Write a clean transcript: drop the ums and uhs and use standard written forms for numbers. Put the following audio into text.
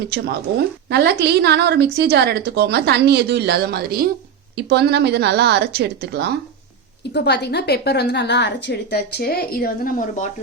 மிச்சமாகும். நல்லா க்ளீனான ஒரு மிக்ஸி ஜார் எடுத்துக்கோங்க, தண்ணி எதுவும் இல்லாத மாதிரி. இப்போ வந்து நம்ம இதை நல்லா அரைச்சி எடுத்துக்கலாம். இப்போ பார்த்தீங்கன்னா பெப்பர் வந்து நல்லா அரைச்சி எடுத்தாச்சு. இதை வந்து நம்ம ஒரு பாட்டில்.